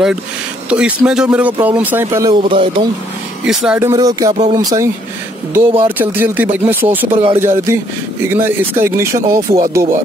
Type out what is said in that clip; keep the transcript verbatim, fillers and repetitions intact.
Ride. तो इसमें जो मेरे को प्रॉब्लम्स आई पहले वो बता देता हूँ। इस राइड में मेरे को क्या प्रॉब्लम्स आई, दो बार चलती चलती बाइक में सौ से ऊपर गाड़ी जा रही थी, इसका इग्निशन ऑफ हुआ दो बार।